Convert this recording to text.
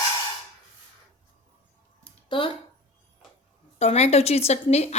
तर टोमॅटोची चटणी.